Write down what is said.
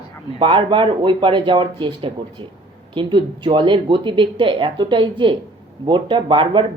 বারবার ওই পারে যাওয়ার চেষ্টা করছে, কিন্তু জলের গতিবেগটা এতটাই যে বোটটা বারবার।